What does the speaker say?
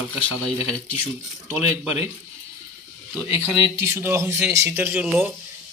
হালকা সাদাই দেখা যায় টিস্যু তলে একবারে। তো এখানে টিস্যু দেওয়া হয়েছে শীতের জন্য।